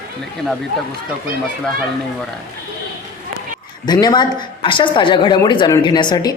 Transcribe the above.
लेकिन अभी तक उसका कोई मसला हल नहीं हो रहा है। धन्यवाद. अशाच ताज्या घडामोडी जाणून घेण्यासाठी.